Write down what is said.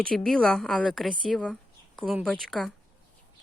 Хоч і біла, але красива клумбочка.